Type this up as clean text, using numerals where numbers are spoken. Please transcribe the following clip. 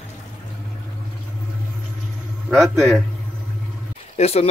Right there. It's